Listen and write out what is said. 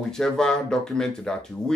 Whichever document that you wish.